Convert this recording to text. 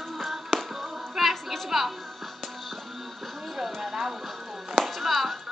Braxton, get your ball. Get your ball.